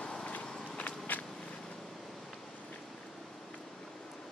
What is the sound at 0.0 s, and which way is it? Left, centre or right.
Walk, left.